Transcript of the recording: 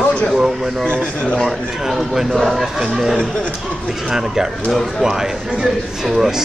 World went off, Martin kind of went off, and then it kind of got real quiet for us.